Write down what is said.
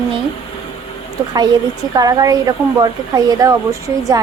নেই, তো খাইয়ে দিচ্ছি। কারা কারা এরকম বরকে খাইয়ে দাও অবশ্যই জানি।